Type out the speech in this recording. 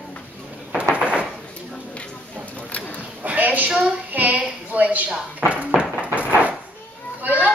এসো হে বৈশাখ। পয়লা।